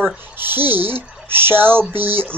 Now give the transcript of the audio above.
He shall be